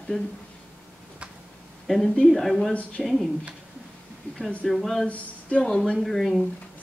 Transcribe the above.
And indeed, I was changed because there was still a lingering